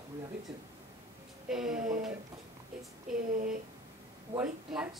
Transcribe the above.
Were you a victim? It's Walid Clark.